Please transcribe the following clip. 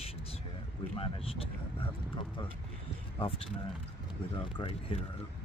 Here, we managed to have a proper afternoon with our great hero.